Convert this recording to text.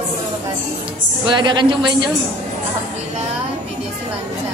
Boleh agak kenceng, Mbak Angel? Alhamdulillah mediasi lancar.